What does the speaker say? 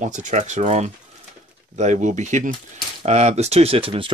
Once the tracks are on, they will be hidden. There's two sets of instructions.